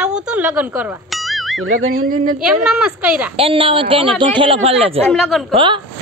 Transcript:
આવું તું લગ્ન કરવા. લગન હિન્દુ નથી. એમ નામ જ કર્યા. એમ નામ જ કઈને તું ઠેલો ફાડ લેજે. લગન. હો.